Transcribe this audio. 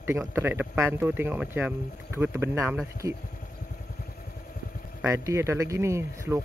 Tengok trek depan tu, tengok macam terbenam lah sikit. Padi ada lagi ni, slow.